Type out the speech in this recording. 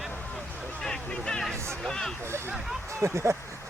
Kurwa, nie wiem.